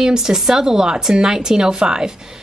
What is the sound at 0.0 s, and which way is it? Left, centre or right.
A man's voice, centre.